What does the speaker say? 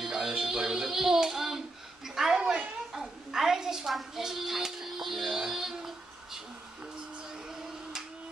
Think Isla should play with it? I just want this tiger. Yeah.